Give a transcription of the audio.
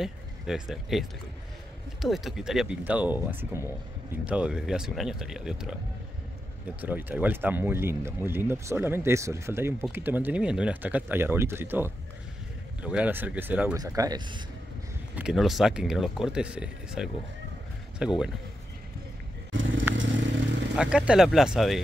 Debe ser este. Todo esto que estaría pintado así como pintado desde hace un año estaría de otra vista. Igual está muy lindo, muy lindo. Solamente eso, le faltaría un poquito de mantenimiento. Mira, hasta acá hay arbolitos y todo. Lograr hacer crecer árboles acá es... Y que no los saquen, que no los cortes, es algo bueno. Acá está la plaza de